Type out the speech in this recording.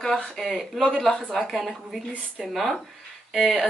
כך לא גדלה חזרה כי הנקבובית נסתמה.